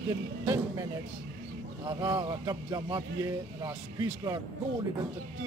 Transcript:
In 10 minutes هغه قبضه مافیا را squeeze کړه، ټول دلته.